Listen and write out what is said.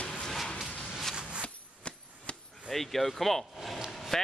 There you go. Come on.